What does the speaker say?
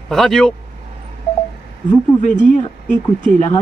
Radio. Vous pouvez dire « écoutez la radio ».